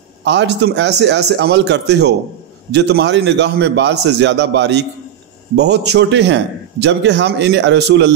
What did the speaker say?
आज तुम ऐसे ऐसे अमल करते हो जो तुम्हारी निगाह में बाल से ज़्यादा बारीक बहुत छोटे हैं, जबकि हम इन्हें रसूल।